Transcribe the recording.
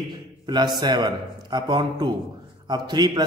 + 7 upon 2। अब 3 +